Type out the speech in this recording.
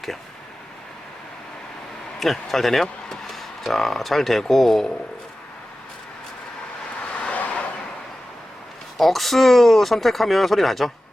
네, 잘 되네요. 자, 잘 되고, AUX 선택하면 소리 나죠.